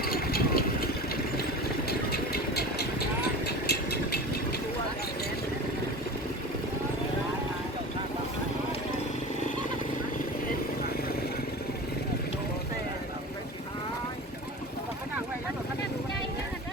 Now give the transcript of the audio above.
(no speech)